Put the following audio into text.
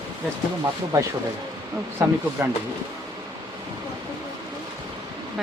Price পড়বে মাত্র 2200 টাকা। সামিকো ব্র্যান্ডের।